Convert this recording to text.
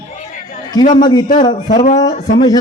किंवा मग इतर सर्व समस्या.